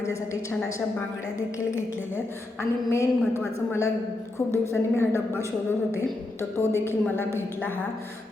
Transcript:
माझ्यासाठी छान अशा बांगड्या देखील घेतलेल्या आहेत. आणि मेन महत्त्वाचं, मला खूप दिवसांनी मी हा डब्बा शोधत होते, तर तो देखील मला भेटला हा.